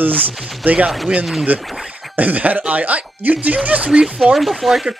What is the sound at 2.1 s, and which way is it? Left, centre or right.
Speech, right.